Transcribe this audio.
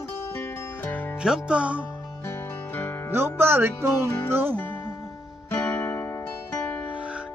Jump off, nobody gonna know.